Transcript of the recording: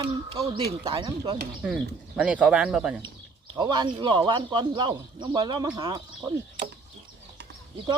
เขาดิ้นตายน้ำตัว มันนี่เขาบ้านบ่ปะเนี่ย เขาวานหล่อวานก่อนเล่าน้องบอลเรามาหาคน อีท